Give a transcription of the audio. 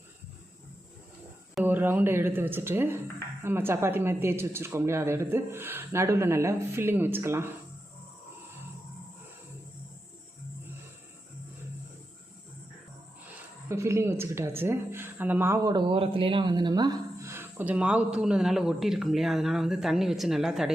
ஒரு ரவுண்டை எடுத்து வச்சுட்டு நம்ம சப்பாத்தி மாதிரி தேய்ச்சி வச்சுருக்கோம் இல்லையா, அதை எடுத்து நடுவில் நல்லா ஃபில்லிங் வச்சுக்கலாம். இப்போ ஃபில்லிங் வச்சுக்கிட்டாச்சு. அந்த மாவோட ஓரத்துலலாம் வந்து நம்ம கொஞ்சம் மாவு தூணுனதுனால ஒட்டி இருக்கும் இல்லையா, அதனால் வந்து தண்ணி வச்சு நல்லா தடவி.